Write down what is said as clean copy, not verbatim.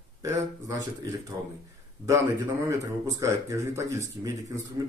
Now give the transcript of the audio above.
Э значит электронный. Данный динамометр выпускает Нижнетагильский медико-инструментальный.